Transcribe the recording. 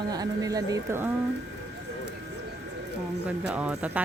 Mga ano nila dito, oh. Oh, ang ganda, oh.